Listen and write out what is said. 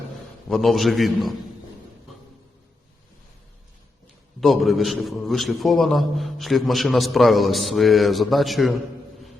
Воно вже видно. Добре вишліфовано. Шліфмашина справилась зі своєю задачею.